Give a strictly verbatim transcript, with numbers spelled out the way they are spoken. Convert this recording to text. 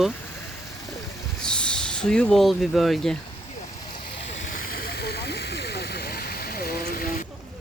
Suyu bol bir bölge.